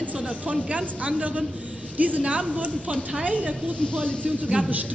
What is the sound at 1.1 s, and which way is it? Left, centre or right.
A man's voice, right.